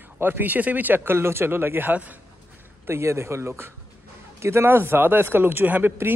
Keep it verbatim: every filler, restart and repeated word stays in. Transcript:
और पीछे से भी चेक कर लो, चलो लगे हाथ। तो ये देखो लुक कितना ज़्यादा इसका लुक जो है यहाँ पे प्री।